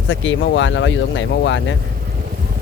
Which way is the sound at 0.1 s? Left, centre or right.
Left.